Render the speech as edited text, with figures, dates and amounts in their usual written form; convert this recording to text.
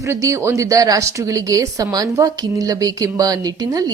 ಅಭಿವೃದ್ಧಿ ಹೊಂದಿದ ರಾಷ್ಟ್ರಗಳಿಗೆ ಸಮಾನವಾಗಿ ನಿಲ್ಲಬೇಕೆಂಬ ನಿಟ್ಟಿನಲ್ಲಿ.